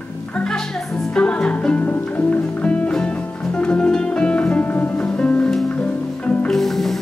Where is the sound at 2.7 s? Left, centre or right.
Centre; by 4.9 s left.